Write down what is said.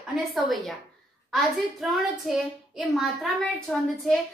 અને સવૈયા. આ જે ત્રણ છે એ માત્રામેળ છંદ છે.